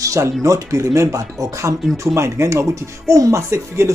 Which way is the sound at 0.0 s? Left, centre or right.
Right.